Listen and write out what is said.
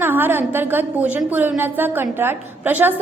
आहार अंतर्गत भोजन पुरवण्याचा कंत्राट प्रशासन.